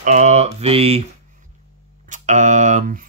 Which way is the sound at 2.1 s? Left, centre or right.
Right.